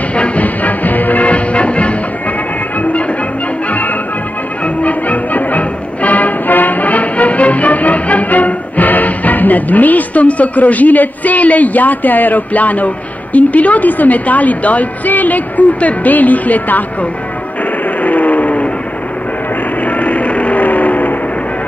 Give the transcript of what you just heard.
Nad mestom so krožile cele jate aeroplanov in piloti so metali dol cele kupe belih letakov.